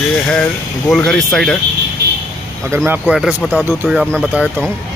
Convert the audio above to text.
ये है गोलघर इस साइड है। अगर मैं आपको एड्रेस बता दूं तो ये मैं बता देता हूँ।